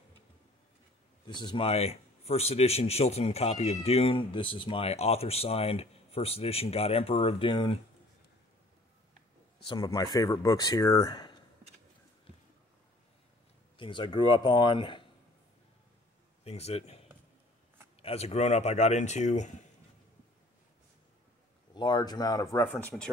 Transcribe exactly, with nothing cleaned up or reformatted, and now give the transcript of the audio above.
This is my first edition Chilton copy of Dune. This is my author-signed first edition God Emperor of Dune. Some of my favorite books here. Things I grew up on. Things that as a grown-up I got into. Large amount of reference material.